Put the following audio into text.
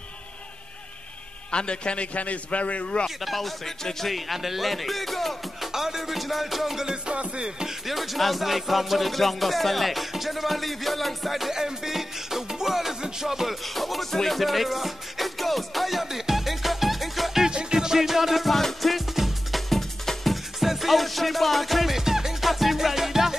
And the Kenny Kenny is very rough. The Bossy, the G, and the Lenny. Big up! All the original jungle is massive. The original As we come with the jungle select. General Levy alongside the MB. The world is in trouble. Sweetie mix. It goes. I am the Itchy on the panty. Oh, she wants it. Party rider.